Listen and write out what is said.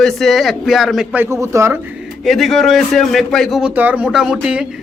রয়েছে এক পেয়ার মেকপাই কবুতর, এদিকে রয়েছে মেকপাই কবুতর। মোটামুটি।